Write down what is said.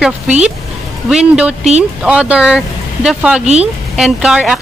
Retrofit, window tint, odor defogging, and car.